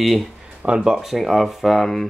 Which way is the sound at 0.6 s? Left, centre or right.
Centre.